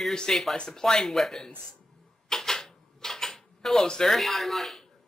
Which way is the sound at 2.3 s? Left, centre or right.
Centre.